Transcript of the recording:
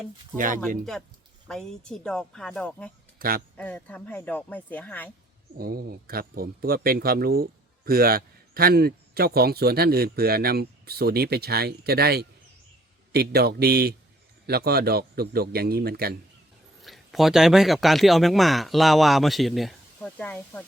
เพราะว่า ยาเย็น มันจะไปฉีดดอกผ่าดอกไง ครับ เออทำให้ดอกไม่เสียหาย โอ้ครับผมเพื่อเป็นความรู้เผื่อท่านเจ้าของสวนท่านอื่นเผื่อนำสูตรนี้ไปใช้จะได้ติดดอกดี แล้วก็ดอกดกๆอย่างนี้เหมือนกัน พอใจไหมกับการที่เอาแมกมาลาวามาฉีดเนี่ย พอใจพอ